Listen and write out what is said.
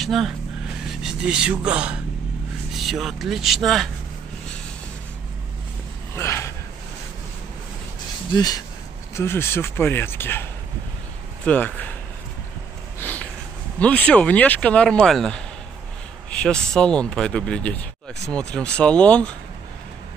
Здесь угол. Все отлично. Здесь тоже все в порядке. Так. Ну все, внешка нормально. Сейчас салон пойду глядеть. Так, смотрим салон.